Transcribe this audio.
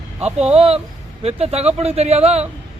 அப்போ பெத்த தகப்பனுக்கு தெரியாதா?